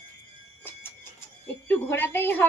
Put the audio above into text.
একটু ঘোরাতেই হবে।